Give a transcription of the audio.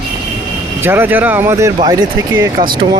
যারা যারা আমাদের বাইরে থেকে কাস্টমার।